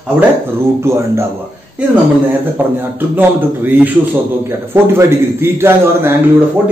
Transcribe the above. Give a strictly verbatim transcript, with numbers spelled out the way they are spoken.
അവിടെ root two ആണ് ഉണ്ടാവുക. ഇത് നമ്മൾ നേരത്തെ പറഞ്ഞ trigonometric ratios നോക്കിയാട്ടെ. Forty five degree തീറ്റ എന്ന് പറയുന്ന ആംഗിൾ ഇവിടെ ഫോർട്ടി.